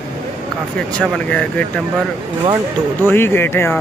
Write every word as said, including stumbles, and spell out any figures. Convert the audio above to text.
काफ़ी अच्छा बन गया है। Gate number one two, दो ही गेट है यहाँ।